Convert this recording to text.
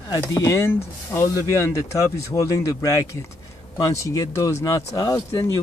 At the end, all the way on the top is holding the bracket. Once you get those nuts out, then you